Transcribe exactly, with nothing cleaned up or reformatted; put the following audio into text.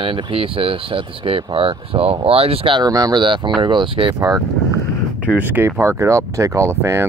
Into pieces at the skate park. So, or I just gotta remember that if I'm gonna go to the skate park, to skate park it up, take all the fans.